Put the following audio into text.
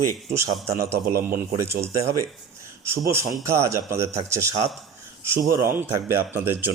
একটু সাবধানতা অবলম্বন করে চলতে হবে। শুভ সংখ্যা আজ আপনাদের থাকছে 7। শুভ রং থাকবে আপনাদের জন্য।